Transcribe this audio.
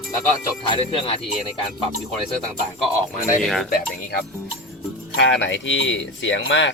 แล้วก็จบท้ายด้วยเครื่อง RTA ในการปรับ Equalizer ต่างๆ ก็ออกมาได้ในรูปแบบอย่างนี้ครับ ค่าไหนที่เสียงมาก